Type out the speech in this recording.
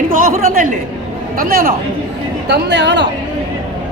എനിക്ക് ഓഫർ തന്നല്ലേ? തന്നേണോ? തന്നെയാണോ?